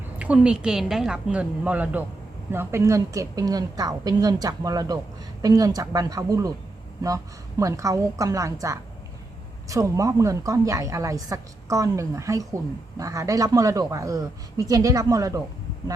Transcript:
คุณมีเกณฑ์ได้รับเงินมรดกเนาะเป็นเงินเก็บเป็นเงินเก่า เป็นเงินจากมรดก เป็นเงินจากบรรพบุรุษเนาะเหมือนเขากำลังจะ ส่งมอบเงินก้อนใหญ่อะไรสักก้อนหนึ่งให้คุณนะคะ ได้รับมรดกอ่ะเออ มีเกณฑ์ได้รับมรดกนะ